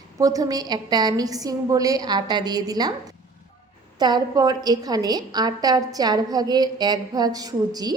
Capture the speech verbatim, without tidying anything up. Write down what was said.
প্রথমে একটা মিক্সিং বলে আটা দিয়ে দিলাম। তারপর এখানে আটার চার ভাগের এক ভাগ সুজি।